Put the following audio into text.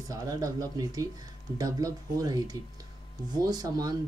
ज़्यादा डेवलप नहीं थी, डेवलप हो रही थी, वो सामान।